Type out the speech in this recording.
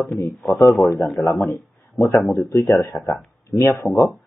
Ni kotor boridan rwlangmani. Mwchang Modi Twitter saka, miya phungo.